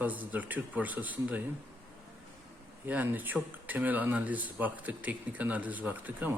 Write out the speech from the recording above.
Fazladır Türk borsasındayım. Yani çok temel analiz baktık, teknik analiz baktık ama.